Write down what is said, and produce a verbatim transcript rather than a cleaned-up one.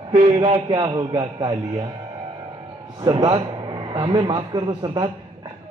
तेरा क्या होगा कालिया? सरदार, हमें माफ कर दो सरदार।